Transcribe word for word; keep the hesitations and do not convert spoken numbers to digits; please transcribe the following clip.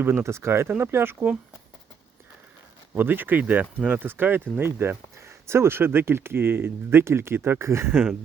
Ви натискаєте на пляшку, водичка йде, не натискаєте — не йде. Це лише декілька, декілька так,